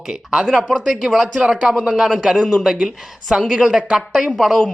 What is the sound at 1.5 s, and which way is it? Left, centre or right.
Speech, centre.